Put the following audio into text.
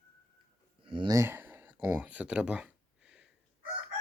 Не. О, це треба.